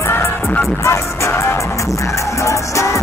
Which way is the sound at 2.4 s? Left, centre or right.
Left.